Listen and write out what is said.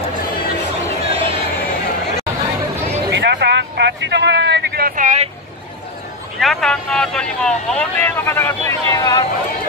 皆さん立ち止まらないでください。皆さんの後にも大勢の方がついています。